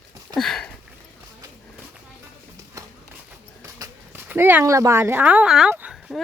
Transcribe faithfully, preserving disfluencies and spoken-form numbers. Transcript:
ไม่ยังระบาดเลยเอาเอา